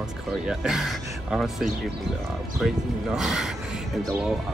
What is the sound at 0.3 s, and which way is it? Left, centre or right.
Speech, centre.